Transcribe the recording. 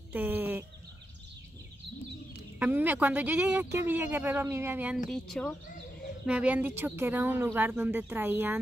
Cuando yo llegué aquí a Villa Guerrero, a mí me habían dicho que era un lugar donde traían